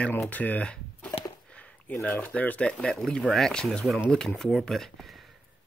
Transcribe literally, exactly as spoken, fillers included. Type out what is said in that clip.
Animal to, you know, there's that, that lever action is what I'm looking for, but.